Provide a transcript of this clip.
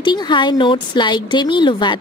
Hitting high notes like Demi Lovato.